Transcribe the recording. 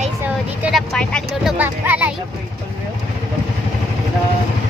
So, dito na part ang lulubang palay.